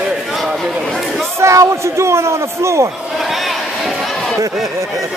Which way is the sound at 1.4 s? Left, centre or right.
Right.